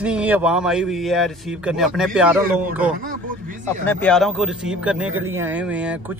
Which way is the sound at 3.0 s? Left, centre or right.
Right.